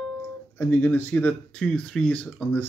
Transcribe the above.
And you're going to see the 2 threes on this